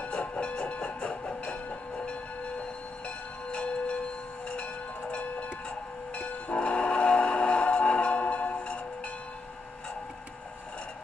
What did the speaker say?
(no speech)